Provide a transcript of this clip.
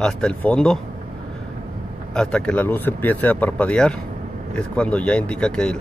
Hasta el fondo, hasta que la luz empiece a parpadear, es cuando ya indica que